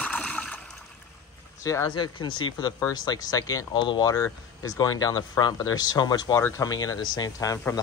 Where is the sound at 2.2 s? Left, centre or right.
Left.